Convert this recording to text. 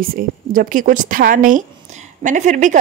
से, जबकि कुछ था नहीं। मैंने फिर भी।